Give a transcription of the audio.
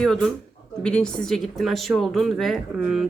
Biliyordun, bilinçsizce gittin aşı oldun ve